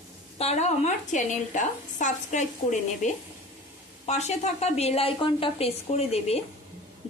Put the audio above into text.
তারা আমার চ্যানেলটা সাবস্ক্রাইব করে নেবে, পাশে থাকা বেল আইকনটা প্রেস করে দেবে।